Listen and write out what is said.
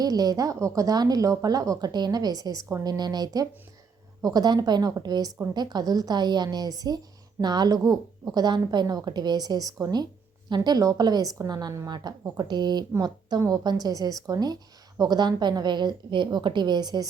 లేదా ఒకదాని లోపల ఒకటైనా వేసేసుకోండి. నేనైతే ఒకదానిపైన ఒకటి వేసుకుంటే కదులుతాయి అనేసి 4 ఒకదానిపైన ఒకటి వేసేసుకొని, అంటే లోపల వేసుకున్నాను అనమాట. ఒకటి మొత్తం ఓపెన్ చేసేసుకొని ఒకదానిపైన ఒకటి వేసేసుకొని.